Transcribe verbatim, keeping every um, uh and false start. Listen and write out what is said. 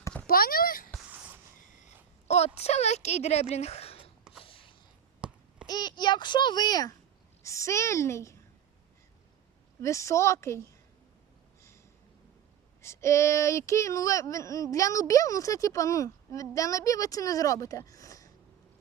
Поняли? От, це легкий дриблінг. І якщо ви сильний, високий, с- е, який, ну, ви, ви- для нубів, ну це типа, ну, для нубів ви це не зробите.